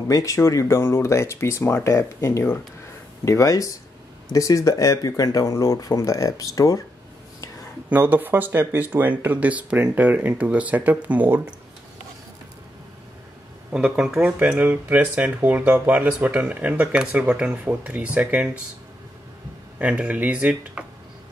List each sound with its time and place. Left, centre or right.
0.1 s speech: left
3.3 s speech: left
7.9 s speech: right
13.7 s speech: centre
19.8 s speech: centre